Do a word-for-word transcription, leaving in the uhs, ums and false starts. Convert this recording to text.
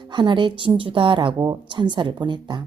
한 알의 진주다라고 찬사를 보냈다.